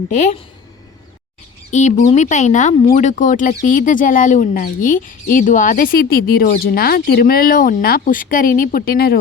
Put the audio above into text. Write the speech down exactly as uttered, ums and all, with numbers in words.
అంటే ఈ భూమిపైన మూడు కోట్ల తీర్థ జలాలు ఉన్నాయి. ఈ ద్వాదశి తిథి రోజున తిరుమలలో ఉన్న పుష్కరిణి పుట్టినరోజు.